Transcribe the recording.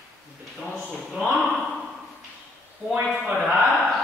303.18.